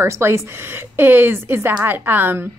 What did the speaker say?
First place is that